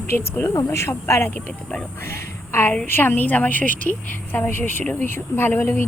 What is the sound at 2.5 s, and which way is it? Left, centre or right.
A woman's voice, left.